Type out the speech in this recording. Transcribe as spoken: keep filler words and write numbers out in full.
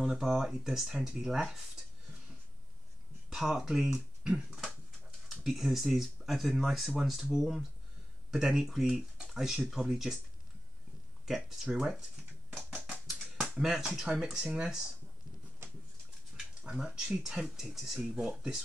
On a bar, it does tend to be left, partly because there's other nicer ones to warm, but then equally I should probably just get through it. I may actually try mixing this. I'm actually tempted to see what this